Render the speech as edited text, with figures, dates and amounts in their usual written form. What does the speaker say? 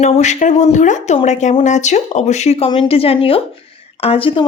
নমস্কার বন্ধুরা, তোমরা কেমন আছো অবশ্যই কমেন্টে জানিও। আজও।